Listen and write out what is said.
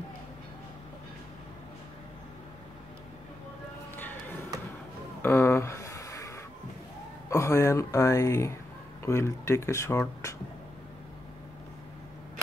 When I will take a short.